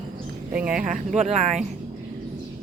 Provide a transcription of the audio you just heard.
เป็นไงคะลวดลาย